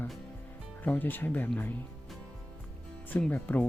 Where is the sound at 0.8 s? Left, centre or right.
Left.